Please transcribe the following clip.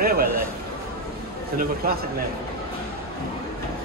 Railway there. It's another classic now.